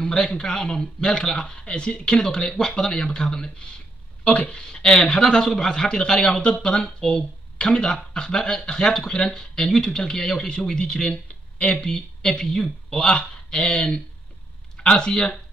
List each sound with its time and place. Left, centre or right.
0.1 s a man's voice: centre
4.2 s a man's voice: left
5.2 s a man's voice: centre